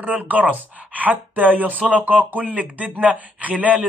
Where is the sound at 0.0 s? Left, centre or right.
Right.